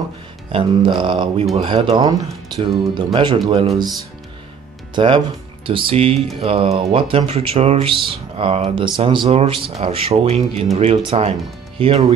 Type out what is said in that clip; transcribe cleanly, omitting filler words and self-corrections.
and we will head on to the measured values tab to see what temperatures the sensors are showing in real time. Here we